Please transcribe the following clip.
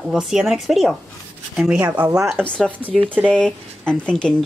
We'll see you in the next video. And we have a lot of stuff to do today. I'm thinking